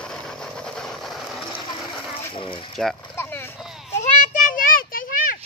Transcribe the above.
ចាក់។